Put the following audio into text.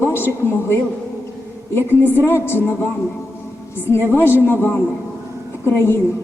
Ваших могил, як незраджена вами, зневажена вами Вкраїна.